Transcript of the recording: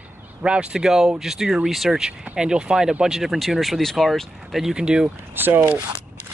Routes to go, just do your research and you'll find a bunch of different tuners for these cars that you can do. So.